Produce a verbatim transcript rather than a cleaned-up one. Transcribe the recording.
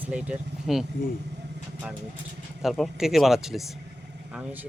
স্লেটের। হুম। Carpet. তারপর কে কে বানাচ্ছিলিস? আমি।